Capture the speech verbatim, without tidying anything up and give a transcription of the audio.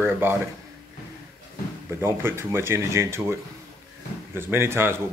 About it, but don't put too much energy into it, because many times what